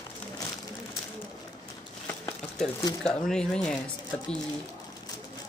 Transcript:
Aku tak reti buka benda ni sebenarnya, tapi.